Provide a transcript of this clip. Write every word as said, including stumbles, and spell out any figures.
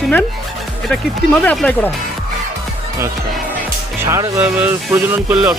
Cement এটা কৃত্রিমভাবে apply করা হয়। আচ্ছা, ষাঁড় আহ, প্রজনন করলে।